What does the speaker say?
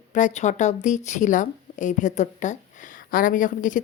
প্রায় 6টা অবধি ছিলাম এই ভেতরটায়। আর আমি যখন গেছি।